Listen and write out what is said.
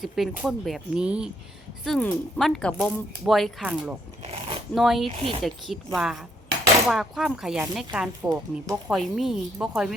สิเป็นคนแบบนี้ ซึ่งมันก็บ่บ่อยครั้งหรอก น้อยที่จะคิดว่า เพราะว่าความขยันในการปอกนี่บ่ค่อยมี